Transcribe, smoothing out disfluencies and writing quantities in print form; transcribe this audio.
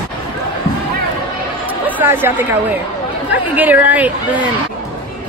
What size y'all think I wear? If I can get it right, then.